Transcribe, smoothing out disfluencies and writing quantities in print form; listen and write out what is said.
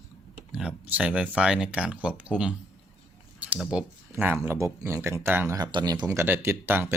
นะครับใช้ Wi-Fi ในการควบคุม ระบบน้ำระบบอย่างต่างๆนะครับ ตอนนี้ผมก็ได้ติดตั้งเป็น